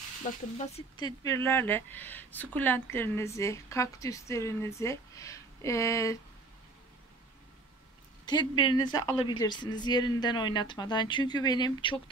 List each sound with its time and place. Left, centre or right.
0.3 s speech: left
8.3 s speech: centre